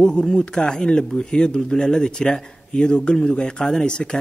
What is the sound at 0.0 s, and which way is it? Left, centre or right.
Speech, centre.